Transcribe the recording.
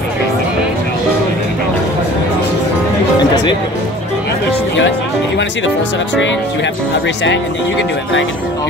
And that's it. You know what? If you want to see the full setup screen, you have to reset, and then you can do it, but I can.